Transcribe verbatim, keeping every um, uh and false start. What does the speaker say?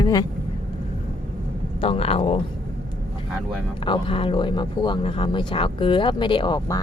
ไหม ต้องเอา เอาพารวยมา เอาพารวยมาพ่วงนะคะ เมื่อเช้าเกือบไม่ได้ออกบ้าน